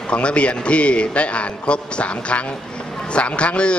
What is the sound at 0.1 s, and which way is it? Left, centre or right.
A man's voice, left.